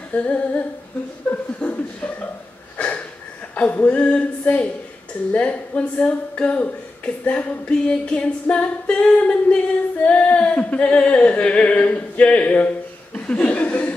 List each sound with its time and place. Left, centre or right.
0.1 s singing: left
1.6 s chuckle: left
2.8 s singing: left